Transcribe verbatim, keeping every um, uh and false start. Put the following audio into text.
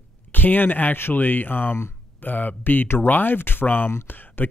can actually um, uh, be derived from the